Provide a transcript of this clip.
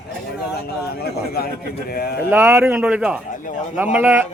എല്ലാവരും കണ്ടോളിട്ടാ. നമ്മളെ.